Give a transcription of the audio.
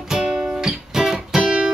(no speech)